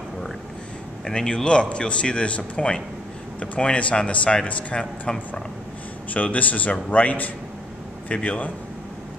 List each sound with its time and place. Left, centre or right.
1.0 s speech: centre
6.1 s a man's voice: left